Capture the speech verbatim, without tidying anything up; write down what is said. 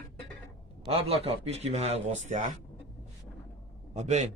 ها ب la capuche كيما هاي ال rose تاعه باين.